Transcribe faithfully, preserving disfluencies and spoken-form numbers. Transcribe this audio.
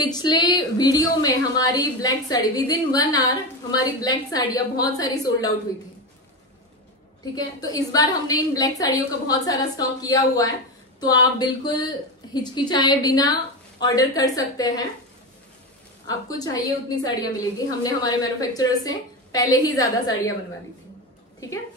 पिछले वीडियो में हमारी black sari within one hour हमारी ब्लैक साड़ियां बहुत सारी सोल्ड आउट हुई थी, ठीक है। तो इस बार हमने इन ब्लैक साड़ियों का बहुत सारा स्टॉक किया हुआ है, तो आप बिल्कुल हिचकिचाए बिना ऑर्डर कर सकते हैं। आपको चाहिए उतनी साड़ियां मिलेगी। हमने हमारे मैन्युफैक्चरर से पहले ही ज्यादा साड़ियां बनवा ली थी, ठीक है।